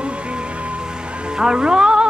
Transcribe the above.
A rose.